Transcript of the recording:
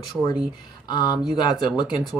Maturity. You guys are looking toward.